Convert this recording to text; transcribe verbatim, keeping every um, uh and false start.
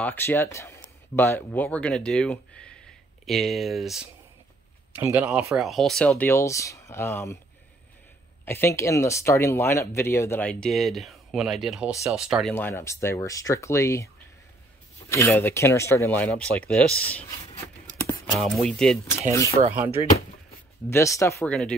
Box yet, but what we're gonna do is I'm gonna offer out wholesale deals. Um, I think in the starting lineup video that I did when I did wholesale starting lineups, they were strictly, you know, the Kenner starting lineups like this. Um, we did ten for a hundred. This stuff we're gonna do.